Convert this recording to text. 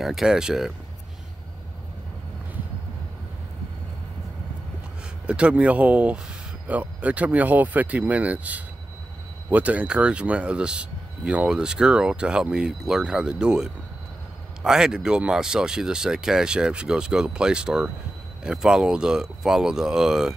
On Cash App. It took me a whole 15 minutes with the encouragement of this, you know, this girl to help me learn how to do it. I had to do it myself. She just said Cash App. She goes, go to the Play Store and follow the